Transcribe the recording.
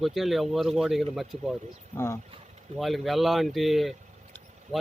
వచ్చిన వాళ్ళు ఎవ్వరు కూడా ఇక్కడ మర్చిపోరు. వాళ్ళకి వెళ్ళాలంటే.